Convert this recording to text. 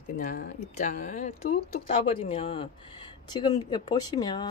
그냥 잎장을 뚝뚝 따버리면 지금 보시면.